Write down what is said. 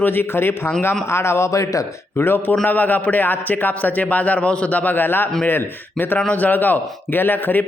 रोजी खरीप हंगाम आढावा बैठक. व्हिडिओ पूर्ण बघा. पुढे आजचे कापसाचे बाजारभाव सुद्धा बघायला मिळेल. मित्रांनो, जळगाव गेल्या खरीप.